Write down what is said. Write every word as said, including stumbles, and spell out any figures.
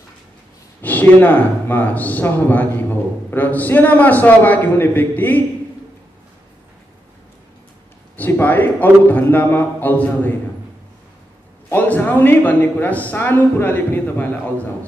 सेनामा सहभागी हो र सेनामा सहभागी हुने व्यक्ति सिपाही अरू धन्दामा अल्झाउँदैन। अल्झाउने भन्ने कुरा सानो कुराले पनि तपाईँलाई अल्झाउँछ।